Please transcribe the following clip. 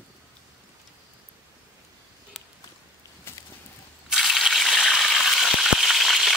(no speech)